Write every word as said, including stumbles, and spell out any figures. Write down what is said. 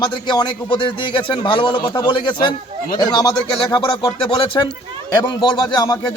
আমাদেরকে অনেক উপদেশ দিয়ে গেছেন, ভালো ভালো কথা বলে গেছেন এবং আমাদেরকে লেখাপড়া করতে বলেছেন এবং বলবা যে আমাকে।